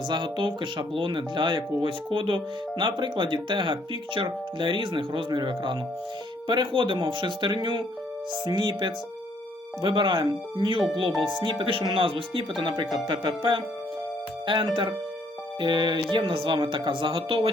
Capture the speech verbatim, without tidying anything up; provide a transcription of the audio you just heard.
Заготовки, шаблони для якогось коду на прикладі тега Picture для різних розмірів екрану. Переходимо в шестерню, Snippets, вибираємо New Global Snippet, пишемо назву сніппету, наприклад, P P P, Enter. Е, Є в нас з вами така заготовочка.